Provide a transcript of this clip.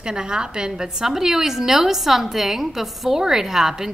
Going to happen, but somebody always knows something before it happens.